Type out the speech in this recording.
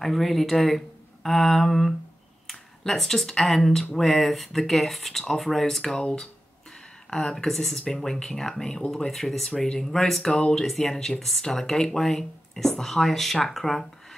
I really do. Let's just end with the gift of rose gold, because this has been winking at me all the way through this reading. Rose gold is the energy of the stellar gateway. It's the highest chakra.